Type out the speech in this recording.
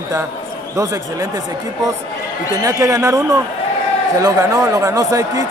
Dos excelentes equipos y tenía que ganar uno. Se lo ganó, lo ganó Sidekicks.